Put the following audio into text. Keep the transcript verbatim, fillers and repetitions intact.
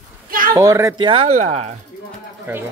Correteala.